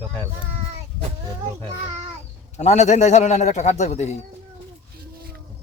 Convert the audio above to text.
না না, দেন চালু না, একটা কাট যাইব দেখি।